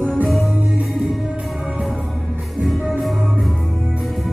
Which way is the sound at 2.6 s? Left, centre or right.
Centre.